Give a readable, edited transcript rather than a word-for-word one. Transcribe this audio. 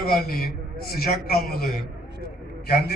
Verliği, sıcakkanlılığı, kendi